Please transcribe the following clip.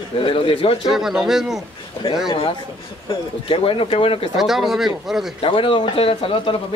Desde los 18. Sí, bueno, lo mismo. Mira nomás. Pues qué bueno que estamos. Ahí estamos, amigo, órale. Qué bueno, don, muchas gracias. Saludos a toda la familia.